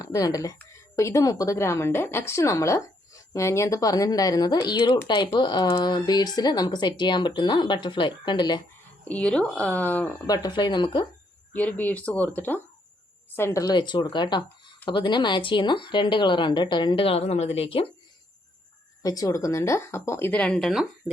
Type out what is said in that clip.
ഇത് കണ്ടില്ലേ? അപ്പോൾ ഇത് 30 ഗ്രാം ഉണ്ട്. നെക്സ്റ്റ് നമ്മൾ ഞാനിത് പറഞ്ഞിട്ടുണ്ടായിരുന്നത് ഈ ഒരു ടൈപ്പ് ബീഡ്സിൽ നമുക്ക് സെറ്റ് ചെയ്യാൻ പറ്റുന്ന ബട്ടർഫ്ലൈ കണ്ടില്ലേ? ഈ ഒരു ബട്ടർഫ്ലൈ നമുക്ക് ഈ ഒരു ബീഡ്സ് കോർത്തിട്ട് സെൻറ്ററിൽ വെച്ച് കൊടുക്കാം കേട്ടോ. അപ്പോൾ ഇതിനെ മാച്ച് ചെയ്യുന്ന രണ്ട് കളറുണ്ട് കേട്ടോ. രണ്ട് കളർ നമ്മളിതിലേക്ക് വെച്ച് കൊടുക്കുന്നുണ്ട്. അപ്പോൾ ഇത് രണ്ടെണ്ണം.